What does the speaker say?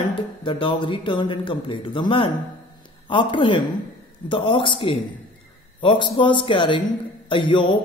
The dog returned and complained to the man. After him, the ox came. Ox was carrying a yoke.